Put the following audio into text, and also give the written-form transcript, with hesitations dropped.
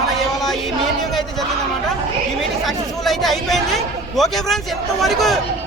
ఇవాళ ఈ మీటింగ్ అయితే జరిగిందనమాట. ఈ మీటింగ్ సక్సెస్ఫుల్ అయితే అయిపోయింది. ఓకే ఫ్రెండ్స్, ఎంతవరకు.